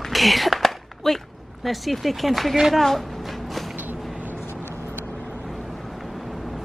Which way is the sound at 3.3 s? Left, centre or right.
Centre.